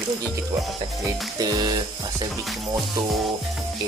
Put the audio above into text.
Lagi kita buat pasal kereta, pasal bikin motor.